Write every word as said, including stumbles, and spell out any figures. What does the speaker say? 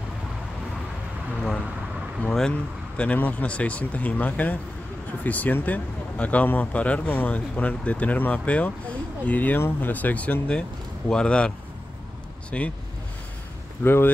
Bueno, como ven, tenemos unas seiscientas imágenes, suficiente. Acá vamos a parar, vamos a poner detener mapeo y iríamos a la sección de guardar, ¿sí? Luego de